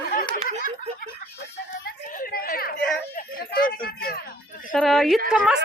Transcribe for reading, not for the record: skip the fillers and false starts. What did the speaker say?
तर इतकं मस्त.